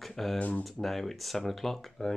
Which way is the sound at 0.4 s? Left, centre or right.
Left.